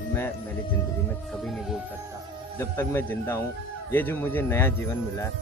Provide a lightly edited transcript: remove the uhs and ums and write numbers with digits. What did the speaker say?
मैं मेरी ज़िंदगी में कभी नहीं भूल सकता। जब तक मैं ज़िंदा हूँ, ये जो मुझे नया जीवन मिला है।